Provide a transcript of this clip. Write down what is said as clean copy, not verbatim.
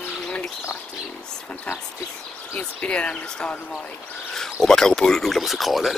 Men det är klart, det är en fantastiskt inspirerande stad att vara i. Och man kan gå på roliga musikaler.